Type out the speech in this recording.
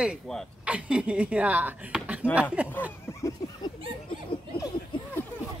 Kwata.